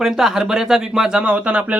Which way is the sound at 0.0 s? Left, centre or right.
Centre.